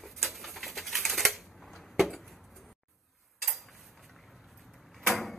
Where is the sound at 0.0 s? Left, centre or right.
Centre.